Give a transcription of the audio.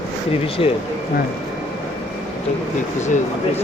Three পিসে? হ্যাঁ। এটা কি কিসের?